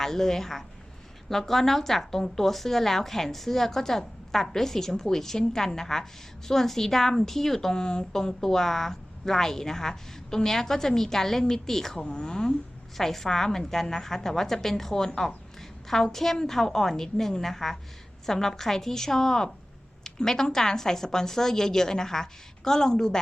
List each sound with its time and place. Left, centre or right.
0.0 s a woman's voice: centre
11.9 s a woman's voice: left